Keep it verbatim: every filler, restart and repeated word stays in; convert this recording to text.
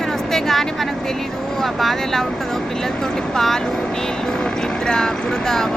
వస్తే కానీ మనకు తెలీదు ఆ బాధ ఎలా ఉంటుందో. పిల్లలతోటి పాలు, నీళ్ళు, నిద్ర, బురద.